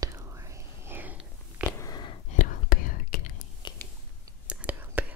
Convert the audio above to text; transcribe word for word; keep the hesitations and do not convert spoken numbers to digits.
Don't worry. It will be okay. It will be.